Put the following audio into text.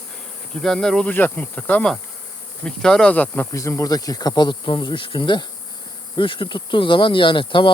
Gidenler olacak mutlaka ama miktarı azaltmak bizim buradaki kapalı tutmamız 3 günde. 3 gün tuttuğun zaman yani tamam.